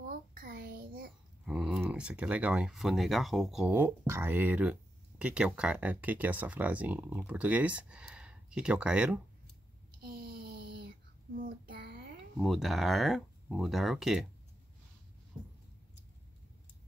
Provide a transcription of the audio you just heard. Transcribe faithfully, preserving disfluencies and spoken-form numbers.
Kaeru. Hum, isso aqui é legal, hein? Fune ga houkou o kaeru. O que que é o ca... O que que é essa frase em, em português? O que que é o kaeru? É mudar. Mudar. Mudar o quê?